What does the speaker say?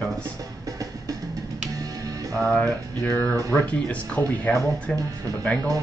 Your rookie is Cobi Hamilton for the Bengals.